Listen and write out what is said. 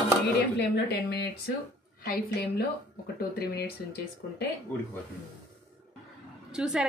Medium ఫ్లేమ్లో 10 minutes, high ఫ్లేమ్లో ఒక 2-3 మినిట్స్ ఉంచేసుకుంటే ఉడికిపోతుంది. చూసారు.